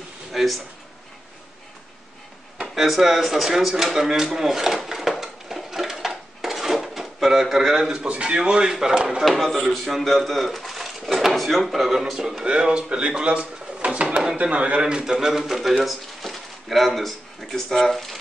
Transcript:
Ahí está. Esa estación sirve también como para cargar el dispositivo y para conectarlo a la televisión de alta definición para ver nuestros videos, películas o simplemente navegar en internet en pantallas grandes. Aquí está.